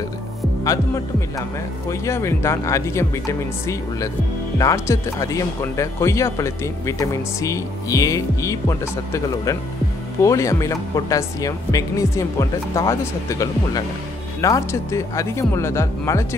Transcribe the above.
அது மட்டும் இல்லாமல் கொய்யாவில் தான் அதிகம் விட்டமின் சி உள்ளது. நார்ச்சத்து அதிகம் கொண்ட கொய்யா பழத்தின் vitamin C, ஏ, இ போன்ற சத்துக்களுடன் போலி அமிலம், பொட்டாசியம், மெக்னீசியம் போன்ற தாது சத்துக்களும் உள்ளன. நார்ச்சத்து அதிகம் உள்ளதால் மலச்சிக்கல்.